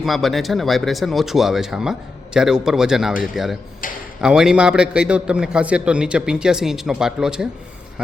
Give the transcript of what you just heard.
બને છે ને વાઇબ્રેશન ઓછું આવે છે આમાં, જ્યારે ઉપર વજન આવે છે ત્યારે. આ વણીમાં આપણે કહી દઉં તમને ખાસિયત તો નીચે 85 ઇંચનો પાટલો છે.